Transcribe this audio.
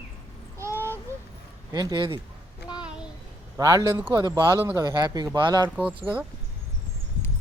ఏంటి ఏది? రాళ్ళు ఎందుకు? అది బాల్ ఉంది కదా, హ్యాపీగా బాల్ ఆడుకోవచ్చు కదా.